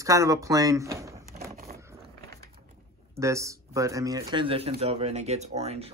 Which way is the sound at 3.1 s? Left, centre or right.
Centre.